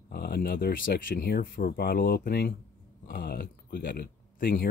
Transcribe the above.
Another section here for bottle opening. We got a thing here.